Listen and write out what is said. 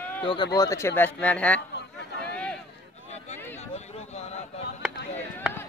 जो कि बहुत अच्छे बैट्समैन हैं।